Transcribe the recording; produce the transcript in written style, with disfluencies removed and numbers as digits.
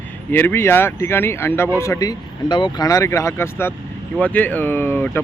एरवी या ठिकाणी अंडापावसाठी अंडापाव खाणारे ग्राहक असतात किंवा जे.